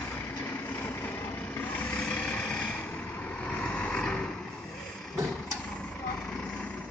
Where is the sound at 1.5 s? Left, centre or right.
Centre.